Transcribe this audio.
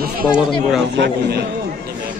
Bobodani ko'ramiz, bobodani.